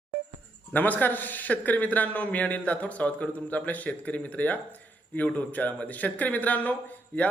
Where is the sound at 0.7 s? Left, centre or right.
Left.